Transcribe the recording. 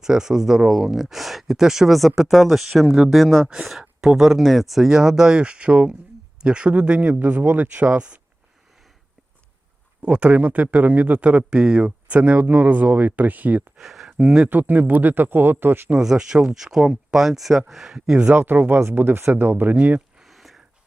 Процес оздоровлення. І те, що ви запитали, з чим людина повернеться. Я гадаю, що якщо людині дозволить час отримати пірамідотерапію, це не одноразовий прихід. Тут не буде такого точно за щелчком пальця і завтра у вас буде все добре. Ні.